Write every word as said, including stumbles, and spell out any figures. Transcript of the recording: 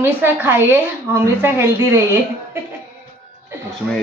हमेशा खाइए, हमेशा हेल्दी रहिए। उसमें।